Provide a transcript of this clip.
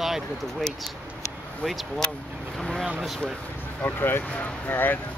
Side with the weights. Weights belong, come around this way. Okay, all right.